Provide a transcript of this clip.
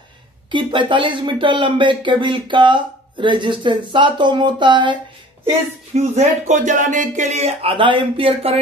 कि 45 मीटर लंबे केबल का रेजिस्टेंस 7 ओम होता है। इस फ्यूजेट को जलाने के लिए आधा एम्पियर करंट।